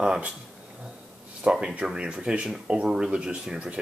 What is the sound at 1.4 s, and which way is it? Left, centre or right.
Speech, centre.